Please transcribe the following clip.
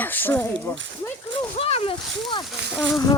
Ми кругами ходимо. Ага.